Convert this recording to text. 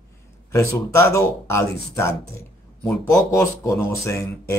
Resultado al instante. Muy pocos conocen.